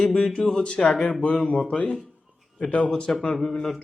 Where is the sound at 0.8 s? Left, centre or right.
Centre.